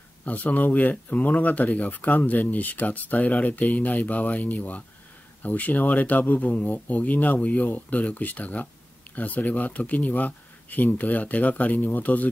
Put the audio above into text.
その上、物語が不完全にしか伝えられていない場合には、失われた部分を補うよう努力したが、それは時にはヒントや手がかりに基づ。